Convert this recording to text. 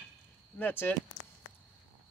And that's it.